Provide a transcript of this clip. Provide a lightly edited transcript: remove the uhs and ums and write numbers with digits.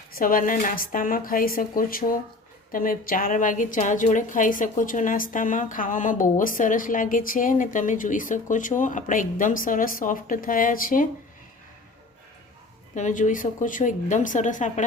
સવારના નાસ્તામાં ખાઈ શકો છો. તમે 4 વાગે ચા જોડે ખાઈ શકો છો નાસ્તામાં. ખાવામાં બહુ જ સરસ લાગે છે અને તમે જોઈ શકો છો, આપણા એકદમ સરસ સોફ્ટ થયા છે. તમે જોઈ શકો છો, એકદમ સરસ આપણા.